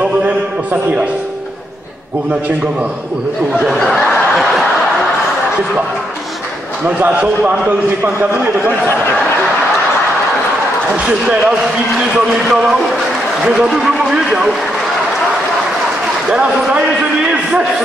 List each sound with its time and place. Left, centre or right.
3.6 s snicker: centre
7.1 s a man's voice: centre
11.0 s a man's voice: centre
14.1 s a man's voice: centre
16.3 s a man's voice: centre
17.3 s a sound: centre